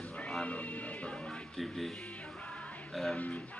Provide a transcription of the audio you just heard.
And I've got it on DVD.